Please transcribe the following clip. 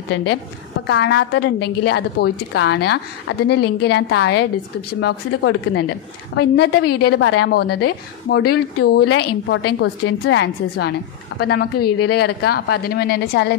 അപ്പോൾ കാണാത്തവരുണ്ടെങ്കിൽ അത് പോയിട്ട് കാണുക. അതിന്റെ ലിങ്ക് ഞാൻ താഴെ ഡിസ്ക്രിപ്ഷൻ ബോക്സിൽ കൊടുക്കുന്നുണ്ട്. അപ്പോൾ ഇന്നത്തെ വീഡിയോയിൽ പറയാൻ പോകുന്നത് മൊഡ്യൂൾ 2-ലെ ഇമ്പോർട്ടൻറ്റ് ക്വസ്റ്റ്യൻസും ആൻസേഴ്സും ആണ്. അപ്പോൾ നമുക്ക് വീഡിയോയിൽ കിടക്കാം. അപ്പോൾ അതിന് മുന്നേ എന്റെ ചാനൽ